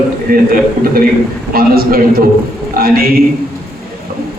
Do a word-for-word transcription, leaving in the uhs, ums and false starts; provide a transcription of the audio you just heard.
हे येतं, कुठंतरी माणूस घडतो आणि.